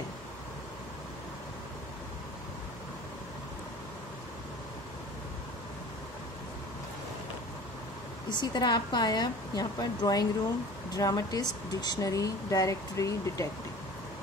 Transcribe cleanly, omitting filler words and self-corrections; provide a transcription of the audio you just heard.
इसी तरह आपका आया यहाँ पर drawing room, dramatist, dictionary, directory, detective.